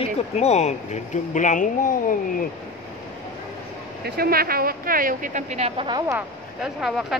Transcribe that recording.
Ikot mo. Balamu mo. Kasi humahawak ka, ayaw kitang pinapahawak. Tapos hawak ka.